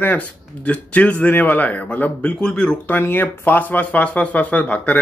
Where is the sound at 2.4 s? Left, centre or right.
Centre.